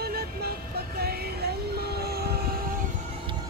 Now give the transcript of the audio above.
At magpakailanman.